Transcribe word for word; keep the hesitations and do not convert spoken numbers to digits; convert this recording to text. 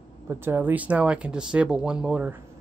But uh, at least now I can disable one motor.